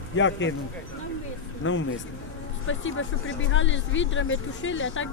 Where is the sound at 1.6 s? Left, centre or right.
Left.